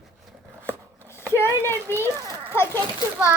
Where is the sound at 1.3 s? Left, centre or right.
Left.